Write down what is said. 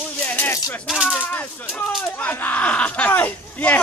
Muy bien, eso es, muy bien, eso es. ¡Voilà! Bien.